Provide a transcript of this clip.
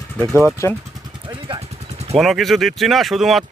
দেখতে পাচ্ছেন, কোনো কিছু দিচ্ছি না, শুধুমাত্র।